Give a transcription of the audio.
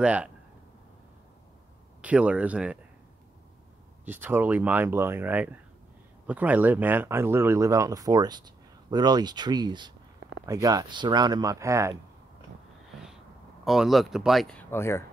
That killer, isn't it? Just totally mind-blowing, right? Look where I live, man. I literally live out in the forest. Look at all these trees I got surrounding my pad. Oh, and look, the bike. Oh, here.